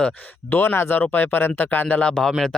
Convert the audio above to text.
2000 रुपयापर्यंत कांद्याला भाव मिळताना.